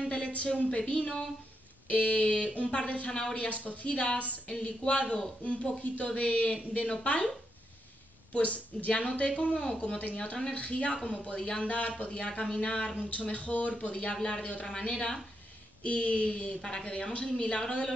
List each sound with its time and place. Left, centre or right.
0.7 s speech: left
3.4 s a woman's voice: left
8.3 s a woman's voice: left
12.4 s speech: centre
13.1 s a woman's voice: left